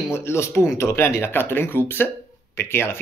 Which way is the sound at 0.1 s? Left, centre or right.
Left.